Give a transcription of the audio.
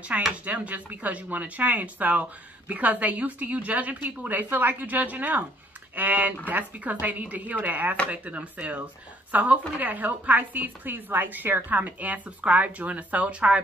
Change them just because you want to change. So because they used to you judging people, they feel like you judging them. And that's because they need to heal that aspect of themselves. So hopefully that helped, Pisces. Please like, share, comment, and subscribe. Join the Soul Tribe.